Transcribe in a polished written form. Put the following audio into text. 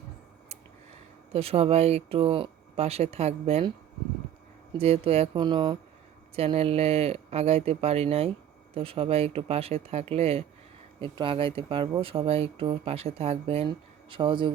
তো সবাই একটু পাশে থাকবেন, যেহেতু এখনও চ্যানেলে আগাইতে পারি নাই, তো সবাই একটু পাশে থাকলে একটু আগাইতে পারবো। সবাই একটু পাশে থাকবেন, সহযোগিতা।